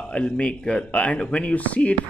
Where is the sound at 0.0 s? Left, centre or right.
Centre.